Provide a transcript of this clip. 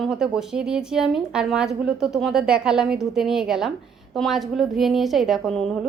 হতে বসিয়ে দিয়েছি আমি। আর মাছগুলো তো তোমাদের দেখালামই, ধুতে নিয়ে গেলাম। তো মাছগুলো ধুয়ে নিয়ে এসে এই দেখো নুন হলুদ।